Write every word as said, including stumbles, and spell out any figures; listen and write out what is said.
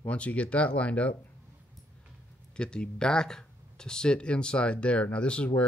Once you get that lined up, get the back to sit inside there. Now this is where